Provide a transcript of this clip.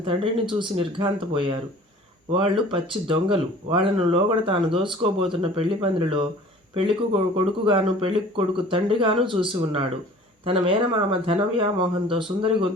తండ్రిని చూసి నిర్ఘాంతపోయారు. వాళ్ళు పచ్చి దొంగలు. వాళ్లను లోగడ తాను దోచుకోబోతున్న పెళ్లి పందిరిలో పెళ్లి కొడుకుగాను, పెళ్లి కొడుకు తండ్రిగాను చూసి ఉన్నాడు. తన మేనమామ ధన వ్యామోహంతో సుందరి.